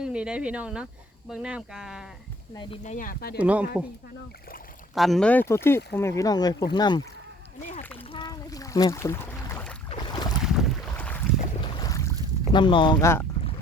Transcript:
นี่ได้พี่น้องเนาะเบิ่งน้ำกะไหลดินได้หยาป้าเดี๋ยว เนาะ พาพี่พาน้อง ตันเลยทั่วที่พ่อแม่พี่น้องเลยพวกน้ำ อันนี้ค่ะเป็นทางเลยพี่น้อง แม่นน้ำหนองอะ